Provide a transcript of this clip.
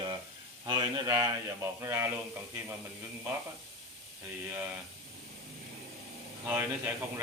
Hơi nó ra và bột nó ra luôn. Còn khi mà mình ngưng bóp á, thì hơi nó sẽ không ra.